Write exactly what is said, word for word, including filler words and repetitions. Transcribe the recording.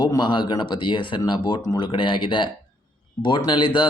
ಓಂ ಮಹಾಗಣಪತಿ ಹೆಸರಿನ ಬೋಟ್ ಮುಳುಗಡೆಯಾಗಿದೆ. ಬೋಟ್ನಲ್ಲಿದ್ದ.